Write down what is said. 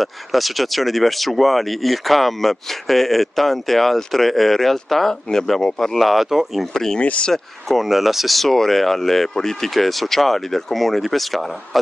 l'Associazione Diversi Uguali, il CAM e tante altre realtà. Ne abbiamo parlato in primis con l'assessore alle politiche sociali del Comune di Pescara,